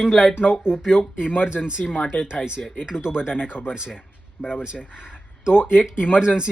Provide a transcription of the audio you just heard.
લાઇટનો ઉપયોગ ઇમરજન્સી માટે થાય છે, એટલું તો બધાને ખબર છે, બરાબર છે? તો એક ઇમરજન્સી.